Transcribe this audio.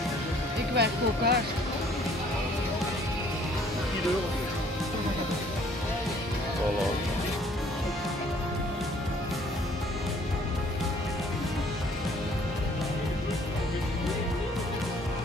Ik werk ook hard. Voilà.